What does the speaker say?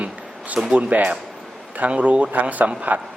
สมบูรณ์แบบ ทั้งรู้ทั้งสัมผัส